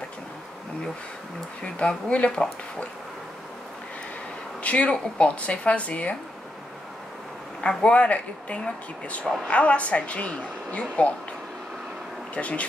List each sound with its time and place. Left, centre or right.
1.6 s a woman's voice: left
4.6 s a woman's voice: left
7.6 s a woman's voice: centre
12.4 s a woman's voice: left